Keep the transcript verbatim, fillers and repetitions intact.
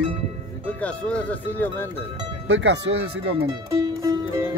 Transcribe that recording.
Picasso de Cecilio Méndez. Picasso de Cecilio Méndez.